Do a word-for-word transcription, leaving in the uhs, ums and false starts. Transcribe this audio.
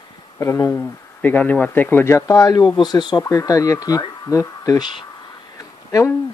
Para não pegar nenhuma tecla de atalho, ou você só apertaria aqui no touch. É um.